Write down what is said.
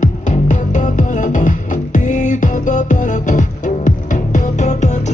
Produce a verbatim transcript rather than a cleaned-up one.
(no speech)